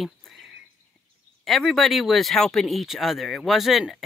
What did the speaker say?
Everybody was helping each other. It wasn't